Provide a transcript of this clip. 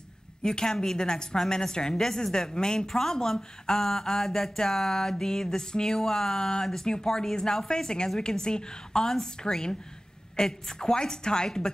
you can be the next prime minister. And this is the main problem that this new party is now facing. As we can see on screen, it's quite tight, but